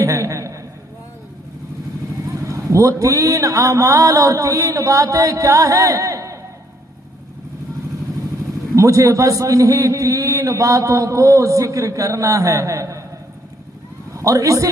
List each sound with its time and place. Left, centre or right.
0.0 s a sound: right
2.2 s a man's voice: right
8.7 s a man's voice: right
14.1 s a man's voice: right